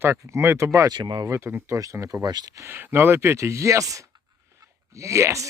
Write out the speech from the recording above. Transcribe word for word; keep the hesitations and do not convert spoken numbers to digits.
Так, ми то бачимо, а ви то точно не побачите. Ну, але Петя, yes! Yes!